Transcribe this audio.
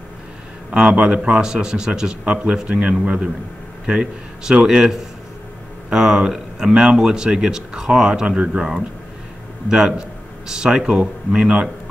By the processing such as uplifting and weathering. Okay, so if a mammal, let's say, gets caught underground, that cycle may not